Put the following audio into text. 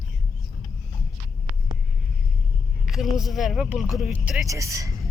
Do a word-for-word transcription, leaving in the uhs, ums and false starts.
Kırmızı verme bulguru üttüreceğiz.